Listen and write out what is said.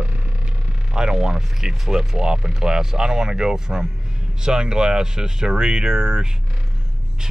I don't want to keep flip-flopping glasses. I don't want to go from sunglasses to readers.